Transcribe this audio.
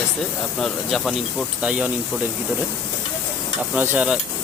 আছে আপনার Japan import, Taiwan ইম্পোর্টের ভিতরে। আপনারা যারা